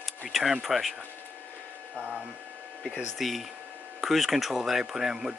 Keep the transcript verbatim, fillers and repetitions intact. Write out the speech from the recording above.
return pressure, um, because the cruise control that I put in would